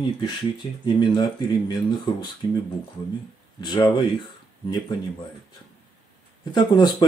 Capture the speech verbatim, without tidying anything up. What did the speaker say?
Не пишите имена переменных русскими буквами. Java их не понимает. Итак, у нас.